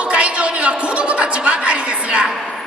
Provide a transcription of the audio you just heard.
会場には子供たちばかりですが。